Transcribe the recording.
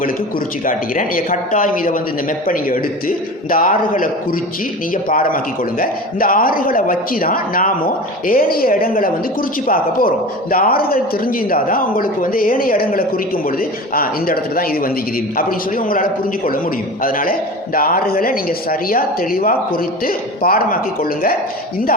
உங்களுக்கு குறித்து காட்டுகிறேன். நீங்கள் கட்டாயம் இதை வந்து இந்த மெப்பை நீங்கள் எடுத்து இந்த ஆறுகளை குறித்து நீங்கள் பாடமாக்கி கொள்ளுங்க. இந்த ஆறுகளை வச்சு தான் நாம ஏனைய இடங்களை வந்து குறித்து பார்க்க போகிறோம். இந்த ஆறுகள் தெரிஞ்சிருந்தால் தான் உங்களுக்கு வந்து ஏனைய இடங்களை குறிக்கும் பொழுது இந்த இடத்துல தான் இது வந்துக்குது அப்படின்னு சொல்லி உங்களால் புரிஞ்சு கொள்ள முடியும். அதனால இந்த ஆறுகளை நீங்கள் சரியாக தெளிவாக குறித்து பாடமாக்கி கொள்ளுங்க. இந்த